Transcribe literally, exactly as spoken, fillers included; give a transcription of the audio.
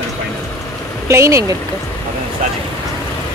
Plain எங்கே இருக்குது? அதான் ஸ்டார்டிங்.